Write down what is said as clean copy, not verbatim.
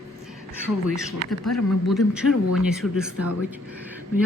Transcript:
Що вийшло? Тепер ми будемо червоні сюди ставити. Ну, я